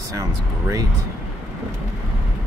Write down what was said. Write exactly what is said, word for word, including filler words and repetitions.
Sounds great.